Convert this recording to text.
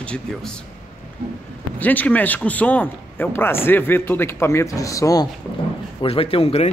De Deus. Gente que mexe com som, é um prazer ver todo o equipamento de som. Hoje vai ter um grande